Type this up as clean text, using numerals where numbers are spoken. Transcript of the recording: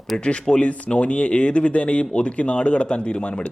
British police നോനിയെ ഏതു വിധേനയും ഒതുക്കി നാടുകടത്താൻ തീരുമാനമെടുത്തു.